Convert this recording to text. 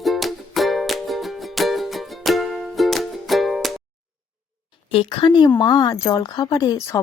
এখানে মা জলখাবারে সব।